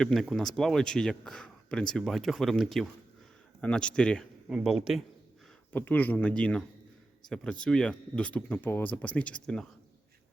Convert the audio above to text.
Підшипник у нас плаваючий, як в принципі у багатьох виробників, на 4 болти. Потужно, надійно все працює, доступно по запасних частинах.